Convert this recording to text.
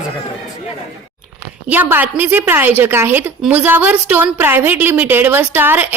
या बातमीचे प्रायोजक आहेत मुजावर stone private limited व स्टार.